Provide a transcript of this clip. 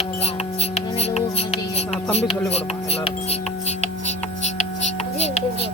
தம்பி சொல்லிக் கொடுப்பான் எல்லாருக்கும்.